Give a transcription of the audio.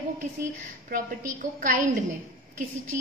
वो किसी प्रॉपर्टी को काइंड में, किसी चीज।